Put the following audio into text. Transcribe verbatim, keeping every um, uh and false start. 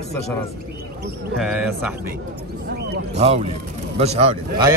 تكسرش راسك. ها يا صاحبي، هاولي باش هاولي. هيا.